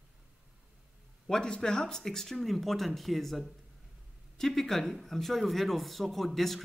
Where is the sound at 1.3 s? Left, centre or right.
Centre.